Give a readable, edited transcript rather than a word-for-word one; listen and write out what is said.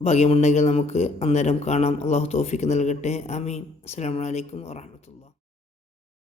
ഭാഗ്യമുണ്ടെങ്കിൽ നമുക്ക് അന്നേരം കാണാം. അള്ളാഹു തൗഫീഖ് നൽകട്ടെ. ആമീൻ. അസ്സലാമു അലൈക്കും വറഹ്മത്തുള്ളാഹി.